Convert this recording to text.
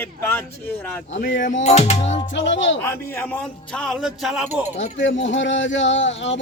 বাঁচিয়ে রাখে। আমি এমন চাল চালাবো, আমি এমন চাল চালাবো, তাতে মহারাজা।